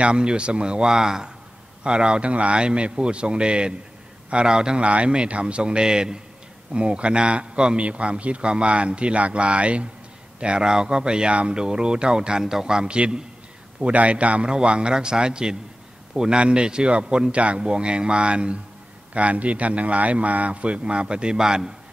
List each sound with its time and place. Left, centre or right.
0.0 s a man's voice: centre